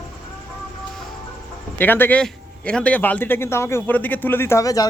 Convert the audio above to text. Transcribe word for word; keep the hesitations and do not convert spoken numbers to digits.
এখান থেকে এখান থেকে বালতিটা কিন্তু আমাকে উপরের দিকে তুলে দিতে হবে, যার।